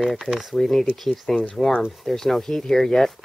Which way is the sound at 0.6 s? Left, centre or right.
Centre.